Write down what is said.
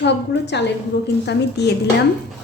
সবগুলো চালের গুঁড়ো কিন্তু আমি দিয়ে দিলাম।